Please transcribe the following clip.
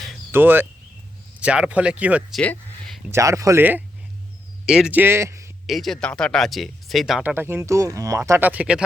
তো যার ফলে কি হচ্ছে, যার ফলে এর যে এই যে দাঁতাটা আছে, সেই দাঁতাটা কিন্তু মাথাটা থেকে।